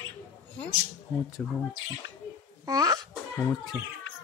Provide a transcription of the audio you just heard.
ঘুমোচ্ছে, ঘুমোচ্ছে, ঘুমোচ্ছে।